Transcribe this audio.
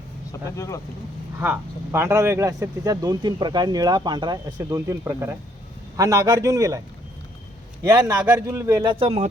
सफेद वेगळं असते का? हा पांढरा वेगळा असते. त्याच्यात दोन तीन प्रकार, निळा, पांढरा असे दोन तीन प्रकार आहे. हा नागार्जुन वेल आहे. या नागार्जुन वेलाचं महत्त्व.